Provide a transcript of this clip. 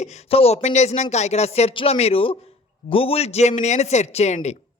So open చేసినాక ఇక్కడ సెర్చ్లో మీరు గూగుల్ జెమినీ అని సెర్చ్ చేయండి.